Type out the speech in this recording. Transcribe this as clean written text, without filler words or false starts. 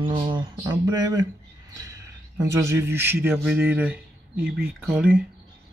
A breve, non so se riuscite a vedere i piccoli.